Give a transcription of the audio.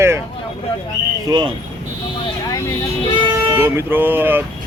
શું જો મિત્રો.